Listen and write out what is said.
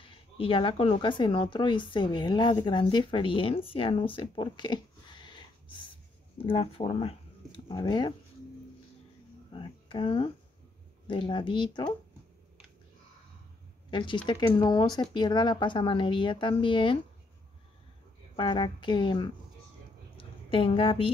Y ya la colocas en otro y se ve la gran diferencia. No sé por qué. La forma. A ver. Acá. De ladito. El chiste que no se pierda la pasamanería también. Para que tenga vida.